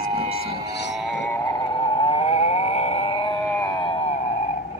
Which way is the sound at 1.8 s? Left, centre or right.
Left.